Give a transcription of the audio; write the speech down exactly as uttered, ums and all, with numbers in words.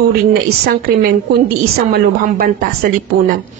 Na isang krimen kundi isang malubhang banta sa lipunan.